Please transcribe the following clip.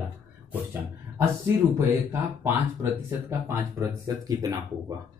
Question, 80 रुपए का 5% का 5% कितना होगा?